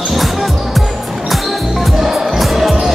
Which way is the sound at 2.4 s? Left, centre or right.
Centre.